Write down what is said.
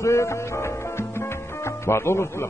Para todos los